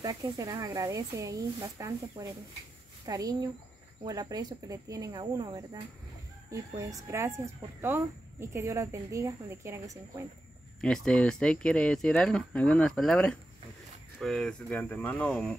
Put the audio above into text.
Verdad que se las agradece ahí bastante por el cariño o el aprecio que le tienen a uno, ¿verdad? Y pues gracias por todo y que Dios las bendiga donde quiera que se encuentren. ¿Usted quiere decir algo? ¿Algunas palabras? Pues de antemano,